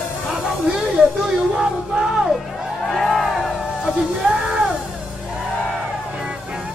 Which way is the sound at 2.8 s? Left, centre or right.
Centre.